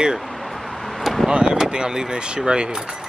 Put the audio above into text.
Here. On everything, I'm leaving this shit right here.